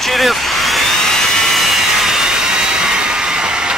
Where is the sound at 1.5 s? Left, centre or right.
Centre.